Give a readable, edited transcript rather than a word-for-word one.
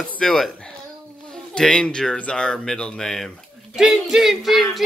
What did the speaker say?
Let's do it. Danger's our middle name. Ding, ding, ding,